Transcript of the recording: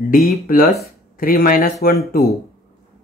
D plus 3 minus 1 2.